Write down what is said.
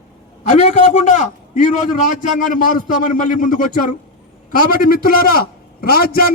అవే కాకుండా ఈ రోజు రాజ్యాంగాన్ని మారుస్తామని మళ్ళీ ముందుకు వచ్చారు. కాబట్టి మిత్రులారా, రాజ్యాంగ